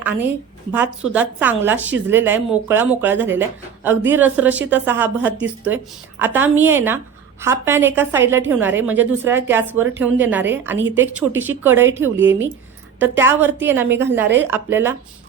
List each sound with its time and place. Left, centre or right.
0.0 s a woman's voice: centre